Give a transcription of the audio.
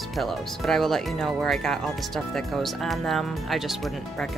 pillows. But I will let you know where I got all the stuff that goes on them. I just wouldn't recommend.